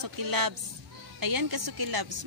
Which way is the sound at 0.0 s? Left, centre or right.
Right.